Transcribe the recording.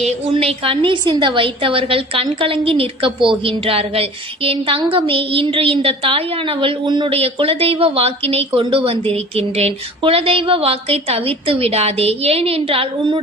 உன்னை கண்ணீர் சிந்த வைத்தவர்கள் கண்கலங்கி நிற்கப் போகின்றார்கள். என் தங்கமே, இன்று இந்த தாயானவள் உன்னுடைய குலதெய்வ வாக்கினை கொண்டு வந்திருக்கின்றேன். குலதெய்வ வாக்கை தவிர்த்து விடாதே. ஏனென்றால் உன்னுடைய